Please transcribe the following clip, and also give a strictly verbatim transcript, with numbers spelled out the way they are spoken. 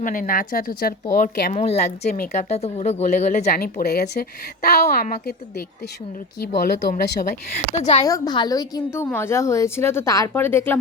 মানে নাচা টোচার পর কেমন লাগছে, মেকআপটা তো পুরো গলে গলে জানি পড়ে গেছে, তাও আমাকে তো দেখতে সুন্দর, কি বলো তোমরা সবাই। তো যাই হোক, ভালোই কিন্তু মজা হয়েছিল। তো তারপরে দেখলাম।